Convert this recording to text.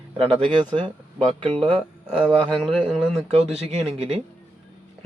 രണ്ടാമത്തെ കേസ്, ബാക്കിയുള്ള വാഹനങ്ങൾ നിങ്ങൾ നിൽക്കാൻ ഉദ്ദേശിക്കുകയാണെങ്കിൽ.